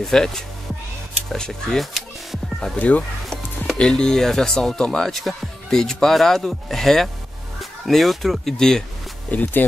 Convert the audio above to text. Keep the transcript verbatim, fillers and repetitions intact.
Canivete. Fecha aqui. Abriu. Ele é a versão automática, P de parado, Ré, neutro e D. Ele tem